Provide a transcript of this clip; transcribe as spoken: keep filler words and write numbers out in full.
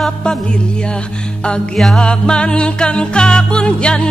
Pamilya, agyaman kan kabunyan.